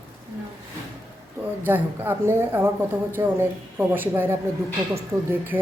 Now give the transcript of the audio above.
না। তো যাই হোক, আপনি আমার কথা হচ্ছে অনেক প্রবাসী বাইরে আপনি দুঃখ কষ্ট দেখে।